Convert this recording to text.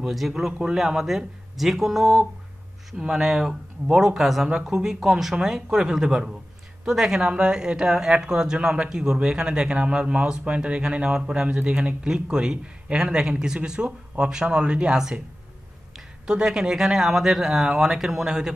যেগুলো করলে আমাদের যে কোনো মানে বড় কাজ আমরা খুবই কম সময়ে করে ফেলতে পারবো। তো দেখেন আমরা এটা অ্যাড করার জন্য আমরা কি করব, এখানে দেখেন আমার মাউস পয়েন্টার এখানে নেওয়ার পরে আমি যদি এখানে ক্লিক করি, এখানে দেখেন কিছু কিছু অপশান অলরেডি আছে। তো দেখেন এখানে আমাদের অনেকের মনে হইতে